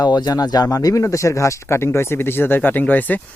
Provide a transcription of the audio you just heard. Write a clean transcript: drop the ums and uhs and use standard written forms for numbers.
অজানা, জার্মান, বিভিন্ন দেশের ঘাস কাটিং রয়েছে, বিদেশি জাতের কাটিং রয়েছে।